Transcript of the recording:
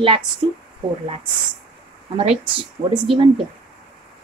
Lakhs to 4 lakhs. Am I right? What is given here?